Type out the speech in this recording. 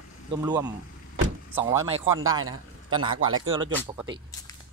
ร่วมๆ200 ไมครอนได้นะฮะจะหนากว่าแลกเกอร์รถยนต์ปกติ